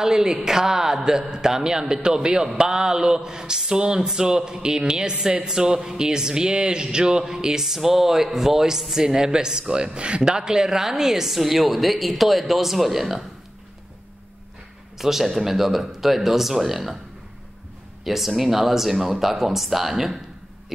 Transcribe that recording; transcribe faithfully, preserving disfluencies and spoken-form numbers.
Kad, tamjan bi to bio, Balu, suncu i mjesecu i zvježđu i svoj vojsci nebeskoj. Dakle, ranije su ljudi, i to je dozvoljeno. Slušajte me dobro, to je dozvoljeno. Jer se mi nalazimo u takvom stanju.